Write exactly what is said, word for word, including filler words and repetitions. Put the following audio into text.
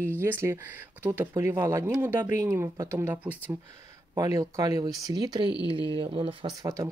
И если кто-то поливал одним удобрением, и потом, допустим, полил калиевой селитрой или монофосфатом.